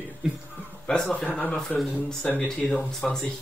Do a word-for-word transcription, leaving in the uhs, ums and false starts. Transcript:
Weißt du noch, wir hatten einmal für den Slam G T um zwanzig.